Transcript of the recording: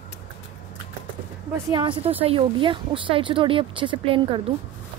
बस यहाँ से तो सही हो गया, उस साइड से थोड़ी अच्छे से प्लेन कर दूँ।